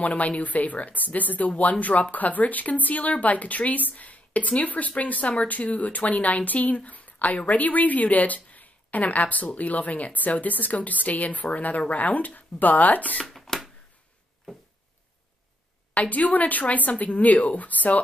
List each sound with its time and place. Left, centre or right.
0.0 s speech: left
13.2 s shuffling cards: centre
15.9 s speech: left